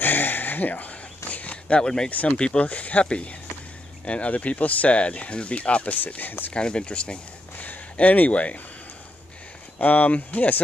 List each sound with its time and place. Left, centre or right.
0.0 s a sound: left
1.8 s speech: centre
2.0 s speech: left
2.3 s speech: left
2.6 s speech: left
5.9 s speech: left
6.5 s speech: left
7.5 s a sound: left
9.8 s speech: left